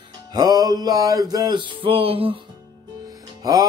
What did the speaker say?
A life that's full.